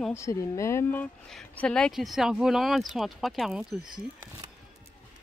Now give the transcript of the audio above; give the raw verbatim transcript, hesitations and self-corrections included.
Non, c'est les mêmes. Celles-là avec les cerfs-volants, elles sont à trois quarante aussi.